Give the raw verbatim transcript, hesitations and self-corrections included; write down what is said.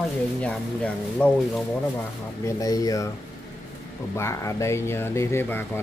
យើងញ៉ាំយ៉ាងឡយបងប្អូនណាបាទអត់មានអីពិបាកអាដែងនេះទេបាទ។